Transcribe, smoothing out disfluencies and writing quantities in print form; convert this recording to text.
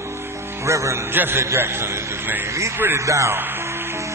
Reverend Jesse Jackson is his name. He's pretty down.